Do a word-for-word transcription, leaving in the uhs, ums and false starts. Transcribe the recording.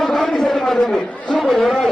Super. ஒரு ஆள்.